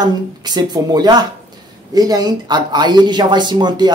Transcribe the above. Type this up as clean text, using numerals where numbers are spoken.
Que você for molhar, aí ele já vai se manter.